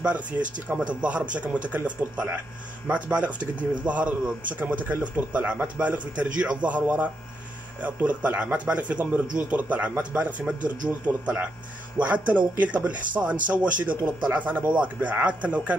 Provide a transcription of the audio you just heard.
تبالغ في استقامة الظهر بشكل متكلف طول الطلعة، ما تبالغ في تقديم الظهر بشكل متكلف طول الطلعة، ما تبالغ في ترجيع الظهر وراء طول الطلعة، ما تبالغ في ضم الرجول طول الطلعة، ما تبالغ في مد الرجول طول الطلعة. وحتى لو قيل طب الحصان سوى شيء طول الطلعة فأنا بواكبه، عادة لو كان.